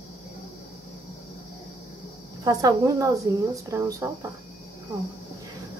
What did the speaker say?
Faço alguns nozinhos pra não soltar, ó.